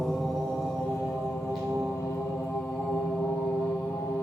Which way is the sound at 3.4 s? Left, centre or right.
Centre.